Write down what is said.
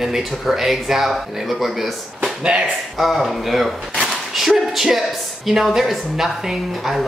Then they took her eggs out and they look like this. Next! Oh no. Shrimp chips! You know, there is nothing I